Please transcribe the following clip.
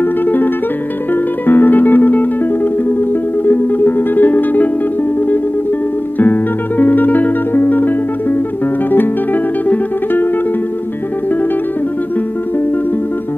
(no speech)